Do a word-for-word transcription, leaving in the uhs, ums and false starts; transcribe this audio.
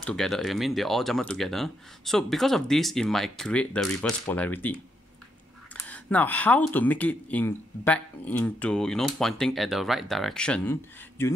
Together. I mean, they all jump up together. So because of this, it might create the reverse polarity. Now, how to make it in back into, you know, pointing at the right direction? You